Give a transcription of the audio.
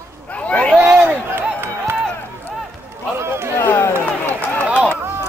Добре, Ерик!